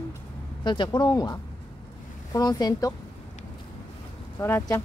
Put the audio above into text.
そらちゃん、転んわ。転んせんと。そらちゃん。